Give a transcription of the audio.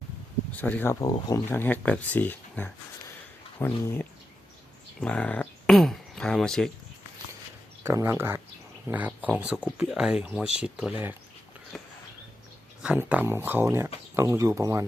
สวัสดีครับผมช่างแฮก84นะ วันนี้ มา พามาเช็ค กำลังอัดนะครับของสกูปปี้ไอหัวฉีดตัวแรก ขั้นต่ำของเขาเนี่ยต้องอยู่ประมาณ